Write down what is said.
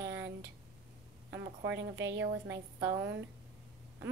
And I'm recording a video with my phone. I'm